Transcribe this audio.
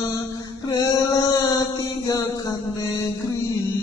rela tinggalkan negeri.